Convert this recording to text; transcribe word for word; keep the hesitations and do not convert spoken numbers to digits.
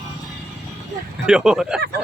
Yo.